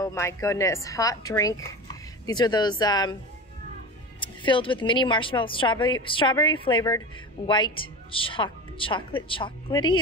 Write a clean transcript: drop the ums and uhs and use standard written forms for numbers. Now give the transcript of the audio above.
Oh my goodness, hot drink. These are those filled with mini marshmallow strawberry flavored white chocolatey.